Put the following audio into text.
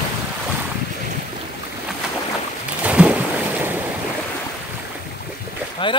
Hayır.